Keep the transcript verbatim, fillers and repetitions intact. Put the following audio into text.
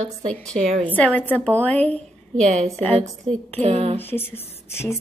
Looks like cherry. So it's a boy? Yes, it looks like. Uh, Okay, she's just, she's.